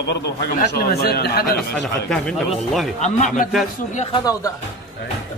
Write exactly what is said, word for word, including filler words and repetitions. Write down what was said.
برضه حاجة ما شاء الله الأكل مزاج، دي يعني حاجة أنا خدتها منك والله. عم أحمد عملتها. نفسه جه خدها ودقها.